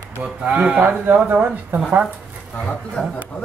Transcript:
Botar. E o quadro dela tá onde? Tá no quarto? Tá lá tudo, tá toda.